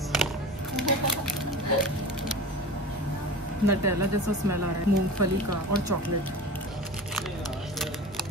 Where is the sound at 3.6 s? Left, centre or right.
Right.